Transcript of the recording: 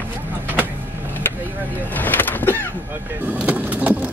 Okay.